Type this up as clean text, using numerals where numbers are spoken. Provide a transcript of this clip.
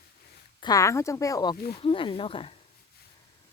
ขาเขาจังไปเอาออกอยู่เฮือนเนาะค่ะ